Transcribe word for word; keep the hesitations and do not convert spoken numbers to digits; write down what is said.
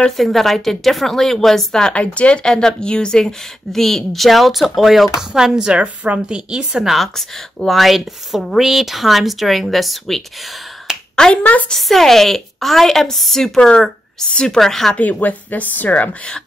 Thing that I did differently was that I did end up using the gel to oil cleanser from the Essinox line three times during this week. I must say, I am super, super happy with this serum.